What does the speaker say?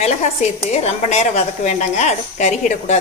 மிளகாய் சேர்த்து ரொம்ப நேரம் வதக்க வேண்டாங்க, அடுப்பு கருகிடக்கூடாது.